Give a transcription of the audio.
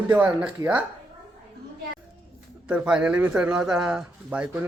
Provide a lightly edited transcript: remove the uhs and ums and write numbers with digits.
तेव्हा नक्की हा. तर फायनली मित्रांनो, आता बायकोने.